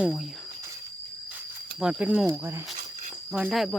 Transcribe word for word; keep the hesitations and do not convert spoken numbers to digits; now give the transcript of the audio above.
อยู่ บอนเป็นหมู่ก็ได้ บอนได้บอน